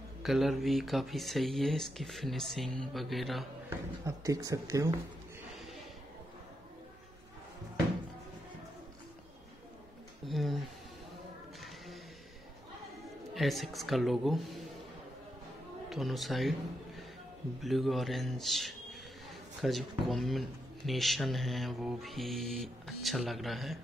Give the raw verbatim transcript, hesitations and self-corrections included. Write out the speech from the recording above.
Colour भी काफ़ी सही है, इसकी फिनिशिंग वगैरह आप देख सकते हो। एसिक्स का लोगो दोनों side, blue orange का जो कॉम्बिनेशन है वो भी अच्छा लग रहा है।